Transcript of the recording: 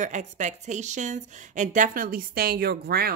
Expectations and definitely stand your ground.